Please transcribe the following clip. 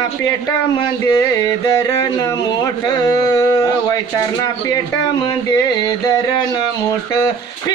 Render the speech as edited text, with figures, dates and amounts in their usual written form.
पेटामध्ये धरण मोठ, वैतरणा पेटामध्ये धरण मोठ.